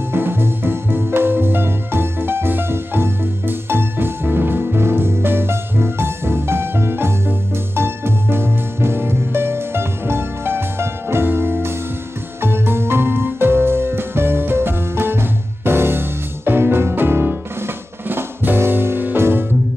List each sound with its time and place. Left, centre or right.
0.1 s music: right